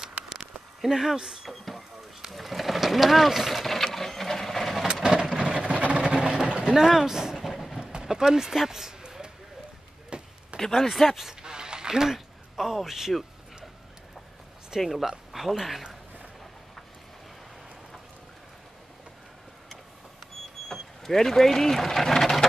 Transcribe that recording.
In the house. In the house. In the house. Up on the steps. Get up on the steps. Come on. Oh, shoot. It's tangled up. Hold on. Ready, Brady?